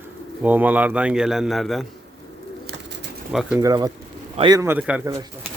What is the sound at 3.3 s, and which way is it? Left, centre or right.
Speech, centre.